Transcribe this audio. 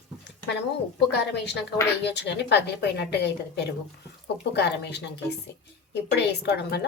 మనము ఉప్పు కారం వేసినాక కూడా వేయొచ్చు, కానీ పగిలిపోయినట్టుగా అవుతుంది పెరుగు ఉప్పు కారం వేసినాక వేస్తే. ఇప్పుడే వేసుకోవడం వల్ల.